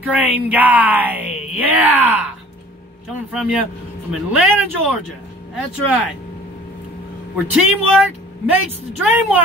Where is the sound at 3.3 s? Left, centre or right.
Centre.